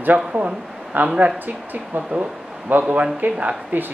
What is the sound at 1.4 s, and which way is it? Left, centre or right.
Speech, right.